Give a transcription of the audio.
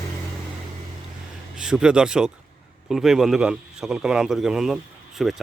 সুপ্রিয় দর্শক, ফুলপ্রেমী বন্ধুগণ, সকলকে আমার আন্তরিক অভিনন্দন, শুভেচ্ছা।